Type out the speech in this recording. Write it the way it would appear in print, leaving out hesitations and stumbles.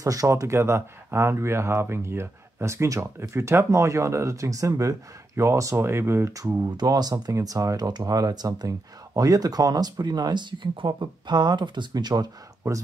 For short together, and we are having here a screenshot. If you tap now here on the editing symbol, you're also able to draw something inside or to highlight something. Or here at the corners, pretty nice, you can crop a part of the screenshot, what is